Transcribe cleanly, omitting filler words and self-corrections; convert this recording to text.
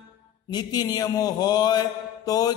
નીતિ નિયમો હોય તો.